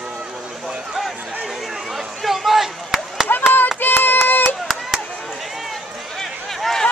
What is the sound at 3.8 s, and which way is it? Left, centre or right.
Hands, left.